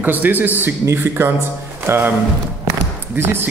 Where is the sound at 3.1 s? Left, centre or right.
Right.